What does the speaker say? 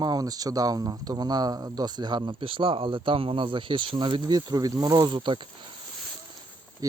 Мав нещодавно, то вона досить гарно пішла, але там вона захищена від вітру, від морозу, так.